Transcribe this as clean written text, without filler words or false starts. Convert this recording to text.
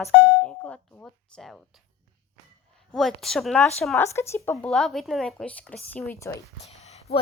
Наприклад, вот це от. Вот, щоб наша маска, типу, була видна на якоїсь красивій цій.